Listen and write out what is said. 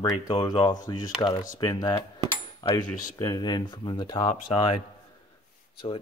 Break those off, so you just got to spin that. I usually spin it in from the top side so it